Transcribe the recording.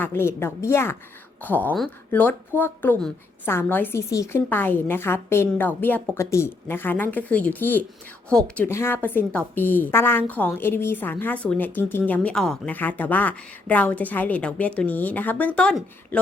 าก rate ดอกเบี้ยของรถพวกกลุ่ม 300 ซีซีขึ้นไปนะคะ เป็นดอกเบี้ยปกตินะคะ นั่นก็คืออยู่ที่ 6.5%ต่อปี ตารางของ ADV 350 เนี่ยจริง ๆ ยังไม่ออกนะคะ แต่ว่าเราจะใช้ rate ดอกเบี้ยตัวนี้นะคะ เบื้องต้น